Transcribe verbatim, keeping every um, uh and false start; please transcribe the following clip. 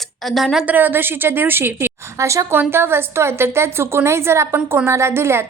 धनत्रयोदशीच्या दिवशी अशा कोणत्या वस्तू आहेत तर त्या चुकूनही जर आपण कोणाला दिल्यात.